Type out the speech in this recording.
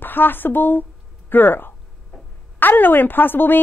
Impossible girl. I don't know what impossible means.